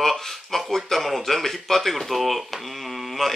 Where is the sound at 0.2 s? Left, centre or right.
Centre.